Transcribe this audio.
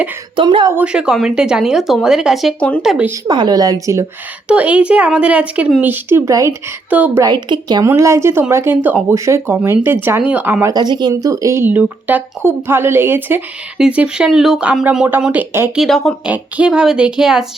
তোমরা অবশ্যই কমেন্টে জানিও তোমাদের কাছে কোনটা বেশি ভালো লাগছিল। তো এই যে আমাদের আজকের মিষ্টি ব্রাইড, তো ব্রাইডকে কেমন লাগছে তোমরা কিন্তু অবশ্যই কমেন্টে জানিও। আমার কাছে কিন্তু এই লুকটা খুব ভালো লেগেছে। রিসেপশন লুক আমরা মোটামুটি একই রকম একইভাবে দেখে আসছি।